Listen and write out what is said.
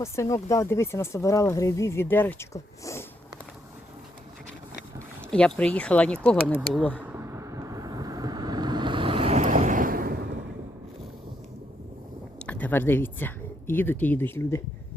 Синок дав, дивися, насобирала грибів, відеречко. Я приїхала, нікого не було. А тепер дивіться, їдуть і їдуть люди.